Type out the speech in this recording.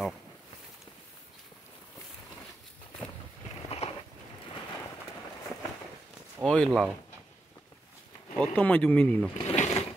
Olha lá, ó. Olha o tamanho do menino.